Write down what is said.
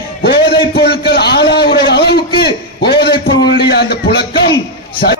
போதைப் பொருட்கள் ஆளாகிற அளவுக்கு போதைப் பொருளுடைய அந்த புழக்கம்.